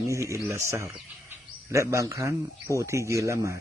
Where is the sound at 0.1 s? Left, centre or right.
Right.